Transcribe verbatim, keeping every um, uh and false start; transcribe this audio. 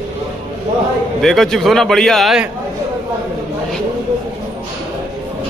देखो चिप्सोना बढ़िया है।